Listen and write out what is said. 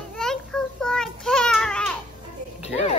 Thankful for carrots. Carrots.